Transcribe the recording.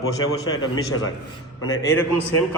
বসে বসে এটা মিশে যায়, মানে এইরকম সেম।